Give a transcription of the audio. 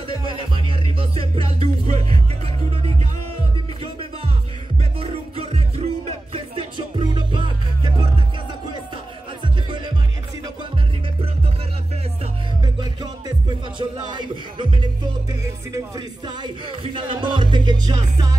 Quelle mani arrivo sempre al dunque. Che qualcuno dica oh, dimmi come va. Bevo rum con Red Room e festeggio Bruno Pac che porta a casa questa. Alzate quelle mani Enzino quando arriva è pronto per la festa. Vengo al contest poi faccio live, non me ne fotte Enzino in freestyle fino alla morte che già sai.